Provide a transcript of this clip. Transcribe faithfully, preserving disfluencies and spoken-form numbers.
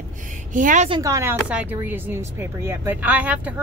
He hasn't gone outside to read his newspaper yet, but I have to hurry.